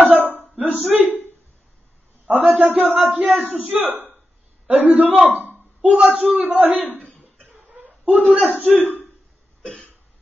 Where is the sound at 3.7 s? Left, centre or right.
Right.